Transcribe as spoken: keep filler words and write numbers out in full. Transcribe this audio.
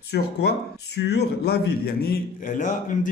Sur quoi؟ Sur la ville، يعني على المدينة.